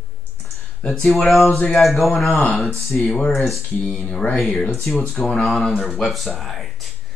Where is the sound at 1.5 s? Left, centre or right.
Centre.